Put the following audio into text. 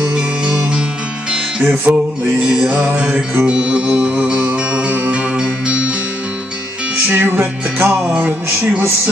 If only I could. She wrecked the car and she was